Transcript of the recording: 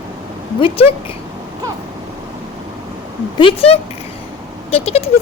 বুচুক বুচুক।